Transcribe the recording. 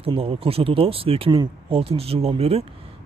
Дагы көрсөтүп атабыз, 2006-жылдан бери.